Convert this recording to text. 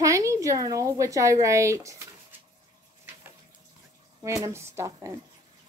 Tiny journal, which I write random stuff in.